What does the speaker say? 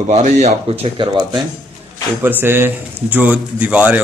दोबारा ये आपको चेक करवाते हैं। ऊपर से जो दीवार है।